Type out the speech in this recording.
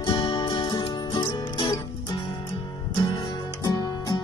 (no speech)